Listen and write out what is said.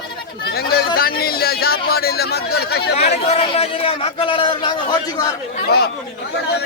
எங்களுக்கு தண்ணி இல்ல, சாப்பாடு இல்ல, மக்கள் கஷ்டப்படுறாங்க. மக்கள் நாங்க கோச்சிக்கு வரோம்.